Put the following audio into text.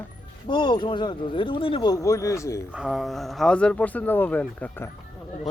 বউ সমস্যা নেই তো, এটা উনি নেবো বই লিয়েছে। হাউজের পড়ছেন যাবেন কাকা।